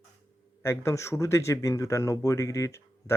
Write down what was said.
একদম শুরুতে যে বিন্দুটা 90 ডিগ্রির।